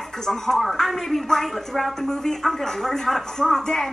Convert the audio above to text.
'Cause I'm hard. I may be white, but throughout the movie, I'm gonna learn how to krump. Then